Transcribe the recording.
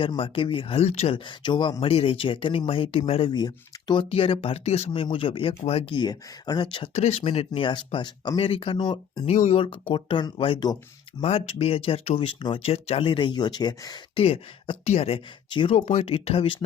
બજારમાં કેવી હલચલ જોવા મળી રહી છે તેની માહિતી મેળવીએ તો અત્યારે ભારતીય સમય મુજબ 1 વાગ્યે અને 36 મિનિટની આસપાસ અમેરિકાનો New York cotton વાયદો માર્ચ 2024નો જે ચાલી રહ્યો છે તે અત્યારે 0.28ના.